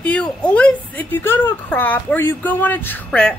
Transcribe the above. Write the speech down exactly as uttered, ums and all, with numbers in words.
If you always, if you go to a crop or you go on a trip,